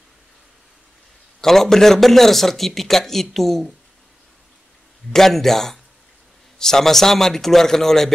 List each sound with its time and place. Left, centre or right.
1.4 s a man's voice: centre
5.1 s a man's voice: centre